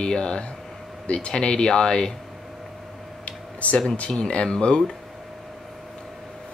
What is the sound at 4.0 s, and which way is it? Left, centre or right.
Speech, left.